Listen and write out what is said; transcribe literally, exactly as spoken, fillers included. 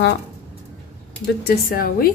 بالتساوي.